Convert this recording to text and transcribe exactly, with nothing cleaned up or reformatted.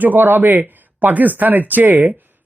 হবে পাকিস্তানের চেয়ে।